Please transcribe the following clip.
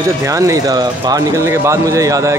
मुझे ध्यान नहीं था, बाहर निकलने के बाद मुझे याद आया।